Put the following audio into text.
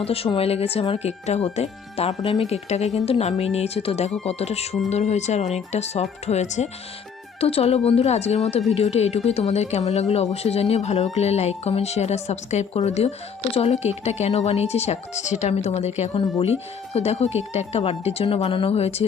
মতো সময় লেগেছে আমার কেকটা হতে। তারপরে আমি কেকটাকে কিন্তু নামিয়ে নিয়েছি। তো দেখো কতটা সুন্দর হয়েছে আর অনেকটা সফট হয়েছে। তো চলো বন্ধুরা, আজকের মতো ভিডিওটা এটুকুই। তোমাদের কেমন লাগলো অবশ্যই জানিও, ভালো লাগলে like, comment, share আর সাবস্ক্রাইব করে দিও। তো চলো কেকটা কেন বানিয়েছি সেটা আমি তোমাদেরকে এখন বলি। তো দেখো কেকটা একটা বার্থডের জন্য বানানো হয়েছে।